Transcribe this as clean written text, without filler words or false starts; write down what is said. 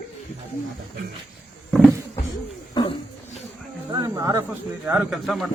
ನಿಮ್ಮ RFS ಯಾರು ಕೆಲಸ ಮಾಡ್ತಾರೆ?